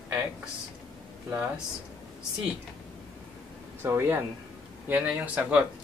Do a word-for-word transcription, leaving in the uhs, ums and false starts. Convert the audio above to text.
X plus C. So, yan. Yan na yung sagot.